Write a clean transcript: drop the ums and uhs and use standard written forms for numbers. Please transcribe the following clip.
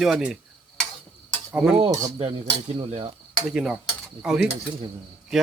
อยู่อันนี้ เอามัน โอ้ ครับ แบบนี้ก็ได้กินหมดแล้ว ได้กินเนาะ เอาพริก กินขึ้น